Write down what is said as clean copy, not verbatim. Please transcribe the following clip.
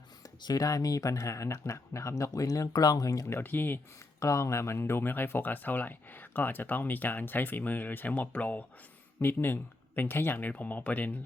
ซื้อได้ไม่มีปัญหาหนักๆนะครับยกเว้นเรื่องกล้องเพียงอย่างเดียวที่กล้องอะมันดูไม่ค่อยโฟกัสเท่าไหร่ ก็อาจจะต้องมีการใช้ฝีมือหรือใช้โหมด Pro นิดหนึ่งเป็นแค่อย่างเดียวผมมองประเด็น